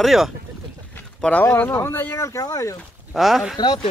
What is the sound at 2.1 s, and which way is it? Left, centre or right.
Speech, left.